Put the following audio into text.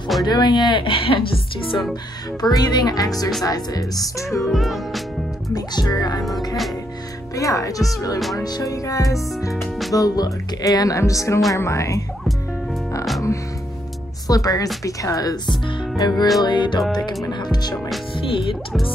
Before doing it and just do some breathing exercises to make sure I'm okay. But yeah, I just really want to show you guys the look, and I'm just gonna wear my slippers because I really don't think I'm gonna have to show my feet.